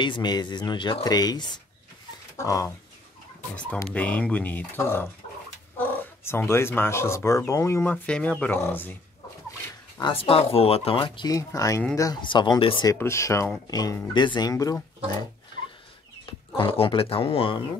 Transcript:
6 meses no dia 3. Ó, eles estão bem bonitos, ó. São dois machos Bourbon e uma fêmea bronze. As pavoas estão aqui ainda, só vão descer pro chão em dezembro, né? Quando completar um ano.